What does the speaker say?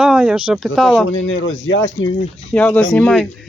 Я вже питала. За те, що вони не роз'яснюють. Я знімаю. Там є.